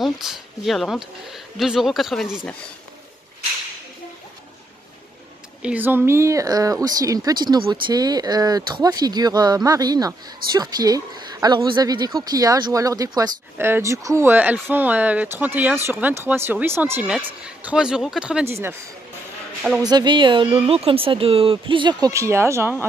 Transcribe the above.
Guirlande, 2,99 €. Ils ont mis aussi une petite nouveauté, trois figures marines sur pied. Alors vous avez des coquillages ou alors des poissons. Du coup, elles font 31 sur 23 sur 8 cm, 3,99 €. Alors vous avez le lot comme ça de plusieurs coquillages, hein.